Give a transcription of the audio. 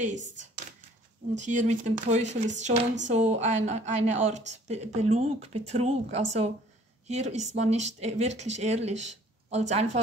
Ist. Und hier mit dem Teufel ist schon so eine Art Belug, Betrug. Also hier ist man nicht wirklich ehrlich, als einfach.